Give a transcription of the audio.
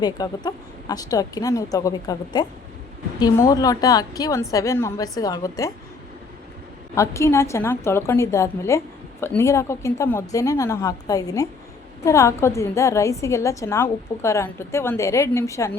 ಬೇಕಾಗುತ್ತೋ ಅಷ್ಟು ಅಕ್ಕಿನ ನೀವು ತೊಗೋಬೇಕಾಗುತ್ತೆ. ಈ 3 ಲೋಟ ಅಕ್ಕಿ ಒಂದು 7 ಮೆಂಬರ್ಸಿಗೆ ಆಗುತ್ತೆ. ಅಕ್ಕಿನ ಚೆನ್ನಾಗಿ ತೊಳ್ಕೊಂಡಿದ್ದಾದಮೇಲೆ ನೀರು ಹಾಕೋಕ್ಕಿಂತ ಮೊದಲೇ ನಾನು ಹಾಕ್ತಾಯಿದ್ದೀನಿ. ಈ ಥರ ಹಾಕೋದ್ರಿಂದ ರೈಸಿಗೆಲ್ಲ ಚೆನ್ನಾಗಿ ಉಪ್ಪು ಖಾರ ಅಂಟುತ್ತೆ. ಒಂದು 2 ನಿಮಿಷ.